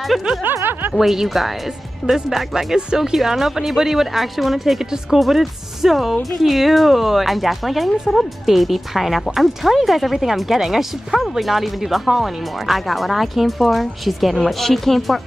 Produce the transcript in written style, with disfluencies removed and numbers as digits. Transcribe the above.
Wait, you guys. This backpack is so cute. I don't know if anybody would actually want to take it to school, but it's so cute. I'm definitely getting this little baby pineapple. I'm telling you guys everything I'm getting. I should probably not even do the haul anymore. I got what I came for. She's getting what she came for.